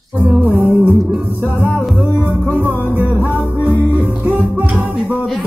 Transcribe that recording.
Away. Shout hallelujah, come on, get happy. Get ready for the